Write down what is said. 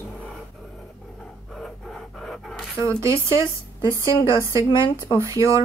So this is the single segment of your